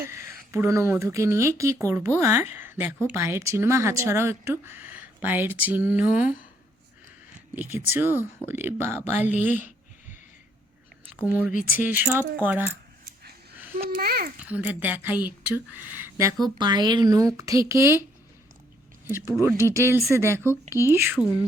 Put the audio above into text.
পুরনো মধুকে নিয়ে কি করব। আর দেখো পায়ের চিহ্ন, মা হাত সরাও একটু, পায়ের চিহ্ন দেখেছো? ওলে বাবা লে, কোমর বিছে সব করা। আমাদের দেখাই একটু। দেখো পায়ের নখ থেকে পুরো ডিটেলসে দেখো কি সুন্দর।